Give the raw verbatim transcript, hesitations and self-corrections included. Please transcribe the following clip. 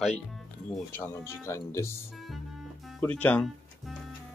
はい、ムーチャの時間です。クリちゃん。